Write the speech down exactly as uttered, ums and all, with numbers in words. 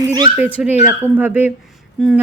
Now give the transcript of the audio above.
মন্দিরের পেছনে এরকমভাবে।